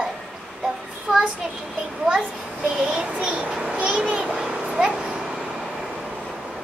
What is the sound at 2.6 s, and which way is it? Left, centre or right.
Child singing, centre.